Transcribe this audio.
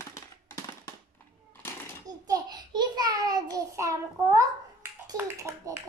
ये सारा जैसा हमको ठीक कर देते।